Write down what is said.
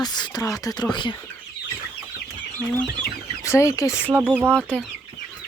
Нас втрати трохи. Ну, це якесь слабовате.